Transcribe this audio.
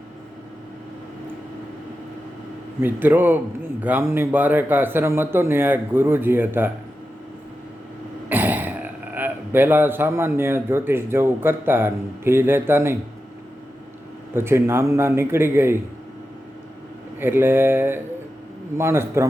મિત્રો, ગામની બહાર એક આશ્રમ હતો ને, એક ગુરુજી હતા. પહેલાં સામાન્ય જ્યોતિષ જેવું કરતા, ફી લેતા નહીં. પછી નામના નીકળી ગઈ એટલે માણસ પ્રમાણે.